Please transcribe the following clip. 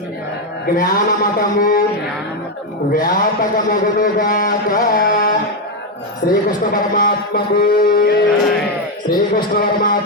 జ్ఞానమతము వ్యాపకమగునుగాక. శ్రీకృష్ణ పరమాత్మకు, శ్రీకృష్ణ పరమాత్మ.